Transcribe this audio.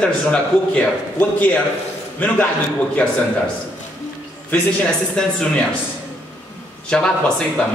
ولا quick care. Quick care، منو قاعد بال quick care centers؟ Physician assistants و nurse. شغلات بسيطة.